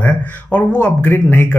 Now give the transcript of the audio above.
है और वो अपग्रेड नहीं कर।